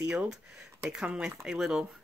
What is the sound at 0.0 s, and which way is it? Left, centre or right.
Speech, centre.